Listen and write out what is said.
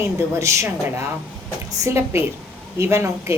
5 வருஷங்களா சில பேர் ஈவன் ஓகே.